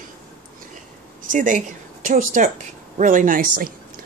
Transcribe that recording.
See, they toast up really nicely.